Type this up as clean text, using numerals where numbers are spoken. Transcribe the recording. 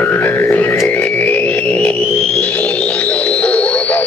More about.